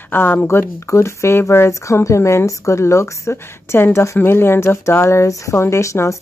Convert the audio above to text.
Good favors, compliments, good looks, tens of millions of dollars, foundational.